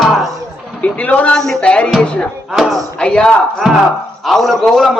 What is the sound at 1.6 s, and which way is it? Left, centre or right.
Speech, centre.